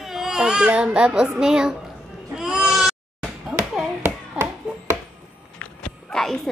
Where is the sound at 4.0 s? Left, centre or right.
Right.